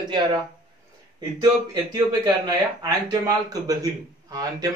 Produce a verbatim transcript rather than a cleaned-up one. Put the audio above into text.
ആരാ? എത്യോപ്യക്കാരനായ ആന്റമാൽക്ക് ബഹ്ലു. ആന്റ.